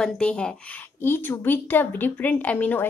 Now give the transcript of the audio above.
बनते हैं, each with different amino.